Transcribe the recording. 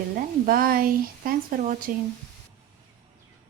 Bye, thanks for watching.